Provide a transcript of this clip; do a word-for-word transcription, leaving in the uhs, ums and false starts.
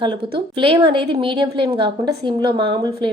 కలుపుతూ ఫ్లేమ్ అనేది medium flame కాకుండా సిమ్లో మామూలు ఫ్లేమ్.